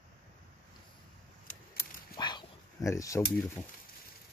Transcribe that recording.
Wow, that is so beautiful.